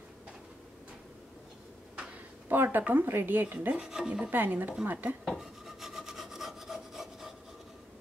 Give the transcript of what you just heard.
അപ്പോൾ ഓട്ടപ്പം റെഡി ആയിട്ടുണ്ട്. ഇത് പാനിൽ നിന്നെടുത്ത് മാറ്റാം.